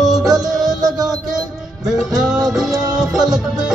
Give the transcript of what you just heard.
गले लगा के बैठा दिया फलक पे।